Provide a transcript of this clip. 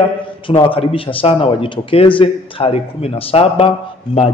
Tunawakaribisha sana wajitokeze tarehe 17.